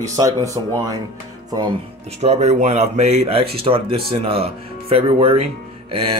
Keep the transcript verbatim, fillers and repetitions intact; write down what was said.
Recycling some wine from the strawberry wine I've made. I actually started this in uh, February, and